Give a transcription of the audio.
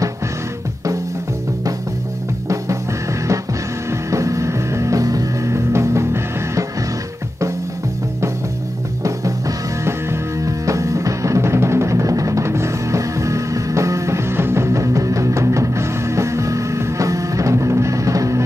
(no speech)